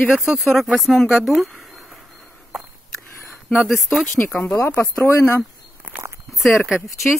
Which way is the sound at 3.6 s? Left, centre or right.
Centre.